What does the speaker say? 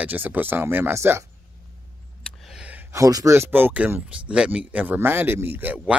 Just to put some in myself. Holy Spirit spoke and let me and reminded me that why.